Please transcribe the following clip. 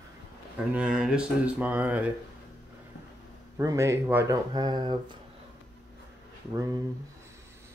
And then this is my roommate who I don't have room.